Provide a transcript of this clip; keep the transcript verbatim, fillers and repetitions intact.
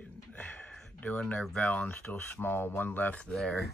Doing their vellum, still small, one left there.